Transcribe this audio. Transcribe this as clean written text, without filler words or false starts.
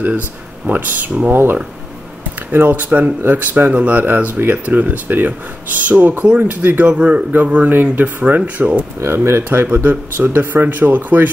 Is much smaller. And I'll expand on that as we get through in this video. So according to the governing differential, I made a typo, so differential equation.